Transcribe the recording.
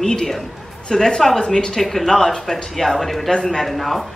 Medium. So that's why I was meant to take a large, but yeah, whatever, it doesn't matter now.